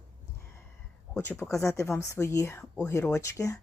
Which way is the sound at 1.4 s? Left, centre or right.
Left.